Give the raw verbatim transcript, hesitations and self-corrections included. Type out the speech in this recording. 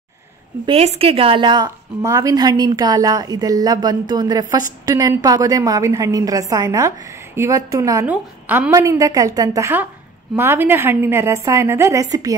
ಬೇಸಿಗೆಗಾಲ, ಮಾವಿನ ಹಣ್ಣಿನ ಕಾಲ ಇದೆಲ್ಲ ಬಂತು ಅಂದರೆ ಫಸ್ಟ್ ನೆನಪಾಗೋದೇ ಮಾವಿನ ಹಣ್ಣಿನ ರಸಾಯನ. ಇವತ್ತು ನಾನು ಅಮ್ಮನಿಂದ ಕಲಿತಂತಹ ಮಾವಿನ ಹಣ್ಣಿನ ರಸಾಯನದ ರೆಸಿಪಿ.